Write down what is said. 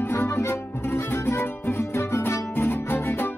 (no speech)